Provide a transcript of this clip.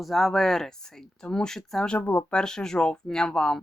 За вересень, тому що це вже було 1 жовтня вам.